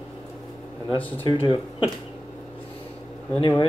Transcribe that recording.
And that's the tutu. Anyway.